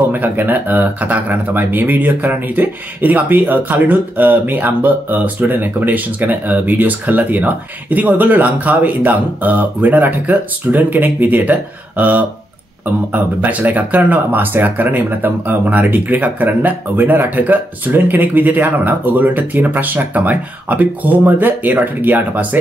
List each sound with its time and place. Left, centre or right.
0.1 s speech: right